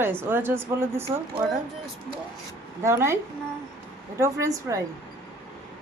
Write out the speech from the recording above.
Wages বলে দিছো order দাও নাই? না। এটাও ফ্রেঞ্চ ফ্রাই।